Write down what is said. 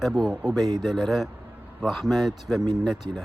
Ebu Ubeydelere rahmet ve minnet ile.